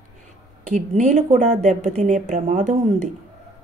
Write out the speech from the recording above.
కిడ్నీలు కూడా దెబ్బతినే ప్రమాదం ఉంది.